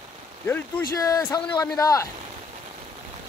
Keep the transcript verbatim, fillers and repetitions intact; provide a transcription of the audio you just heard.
열두 시에 상륙합니다.